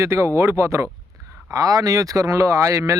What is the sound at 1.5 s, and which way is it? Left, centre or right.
Speech, right.